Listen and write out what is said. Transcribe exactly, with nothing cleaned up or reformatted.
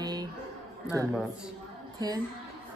Ten months. Ten?